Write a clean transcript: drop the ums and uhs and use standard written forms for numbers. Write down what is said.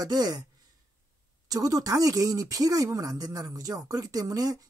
적어도 당해 개인이 피해가 입으면 안 된다는 거죠. 그렇기 때문에.